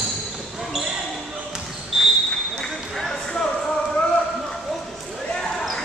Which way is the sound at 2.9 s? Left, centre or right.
Centre.